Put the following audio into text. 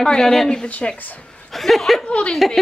All right, hand me the chicks. No, I'm holding the